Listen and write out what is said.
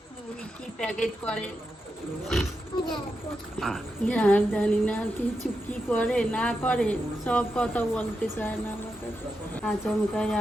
কি প্যাকেট করে আর জানি না কিছু, কি করে না করে, সব কথা বলতে চায় না আমার কাছে। আচমকাই।